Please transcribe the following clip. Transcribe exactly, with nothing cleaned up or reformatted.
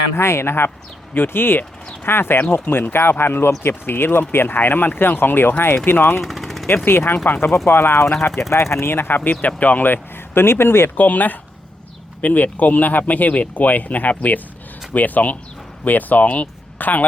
านให้นะครับ อยู่ที่ ห้าแสนหกหมื่นเก้าพัน รวมเก็บสี รวมเปลี่ยนถ่ายน้ำมันเครื่องของเหลวให้ พี่น้อง FC ทางฝั่งสปปลาวนะครับ อยากได้คันนี้นะครับ รีบจับจองเลย ตัวนี้เป็นเวทกลมนะ เป็นเวทกลมนะครับ ไม่ใช่เวทกลวยนะครับ เวทเวทสองเวทสองข้างละ